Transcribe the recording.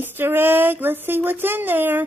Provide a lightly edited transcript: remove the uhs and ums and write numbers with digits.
Easter egg. Let's see what's in there.